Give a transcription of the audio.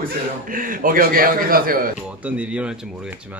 있어요. 오케이, 형 계속하세요. 또 어떤 일이 일어날지 모르겠지만.